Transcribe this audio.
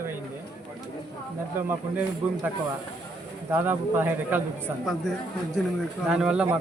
అయింది. దాంట్లో మాకు ఉండే భూమి తక్కువ, దాదాపు 15 ఎకరాలు చూపిస్తాను. దానివల్ల మాకు.